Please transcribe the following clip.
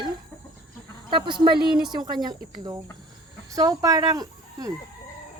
Tapos malinis yung kanyang itlog. So parang,